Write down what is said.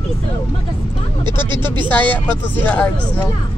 Ito dito Bisaya pa to sila Args, no?